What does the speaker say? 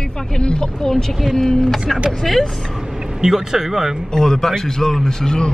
Fucking popcorn chicken snack boxes. You got two, right? Oh, the battery's low on this as well.